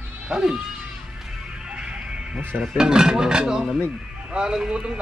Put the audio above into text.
Kanin. Oh, sarap yan. Ang lamig. Ah, nagugutom ka.